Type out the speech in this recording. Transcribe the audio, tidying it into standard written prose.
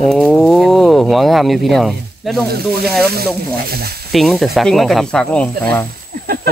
โอ้ หัวงามอยู่พี่น้อง แล้วลงดูยังไงว่ามันลงหัว ติ่งมันจะสัก ติ่งมันก็ ลงครับ สิสักลงข้างล่าง